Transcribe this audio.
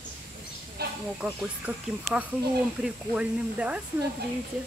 О, какой, с каким хохлом прикольным, да, смотрите.